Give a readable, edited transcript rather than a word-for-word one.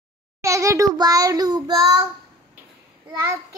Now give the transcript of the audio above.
Welcome to my new blog. Like.